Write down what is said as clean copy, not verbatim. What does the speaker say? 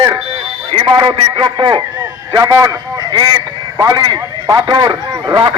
ইমারতি দ্রব্য যেমন ইট, বালি, পাথর রাখা।